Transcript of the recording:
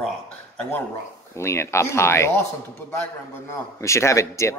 Rock. I want rock. Lean it up It would be high. awesome to put background, but no. We should have it dip.